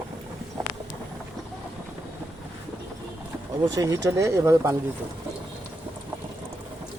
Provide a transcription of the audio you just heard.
অবশ্যই হিট হলে এভাবে পানি দিতে হবে।